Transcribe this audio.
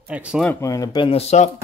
Excellent. We're going to bend this up.